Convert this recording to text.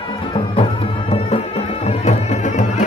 (no speech)